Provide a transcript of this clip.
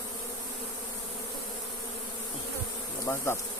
Na base da